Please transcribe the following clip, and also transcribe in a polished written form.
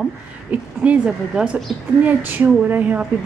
इतने ज़बरदस्त और इतने अच्छे हो रहे हैं। आप ये।